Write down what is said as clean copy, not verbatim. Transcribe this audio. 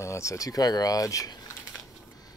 It's a two-car garage.